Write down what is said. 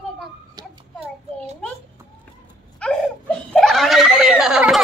आना ही पड़ेगा।